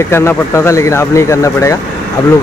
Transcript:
करना पड़ता था, लेकिन अब नहीं करना पड़ेगा। आप लोग।